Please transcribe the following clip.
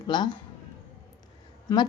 இந்த மாதிரி.